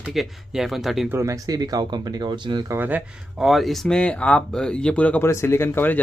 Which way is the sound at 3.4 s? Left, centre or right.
Centre.